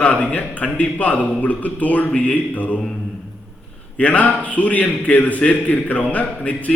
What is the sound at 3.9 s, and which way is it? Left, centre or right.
A man's voice, left.